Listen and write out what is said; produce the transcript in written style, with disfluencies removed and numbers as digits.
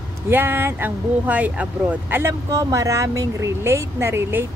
Yan ang buhay abroad. Alam ko maraming relate na relate.